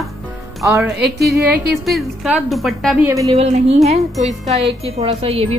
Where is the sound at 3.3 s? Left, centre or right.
Right.